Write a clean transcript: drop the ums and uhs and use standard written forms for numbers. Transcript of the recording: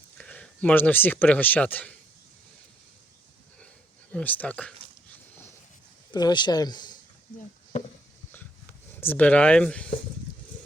Можна всіх пригощати. Ось так. Пригощаємо. Збираємо.